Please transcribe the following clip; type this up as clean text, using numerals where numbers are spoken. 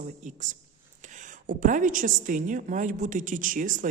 Х. У правій частині мають бути ті числа,